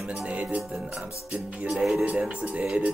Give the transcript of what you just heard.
Then I'm stimulated and sedated.